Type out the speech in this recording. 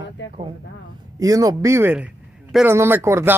Y unos víveres, pero no me acordaba.